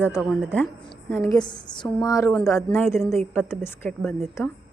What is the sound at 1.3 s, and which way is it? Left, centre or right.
A woman's voice, centre.